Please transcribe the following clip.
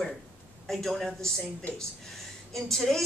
I don't have the same base. In today's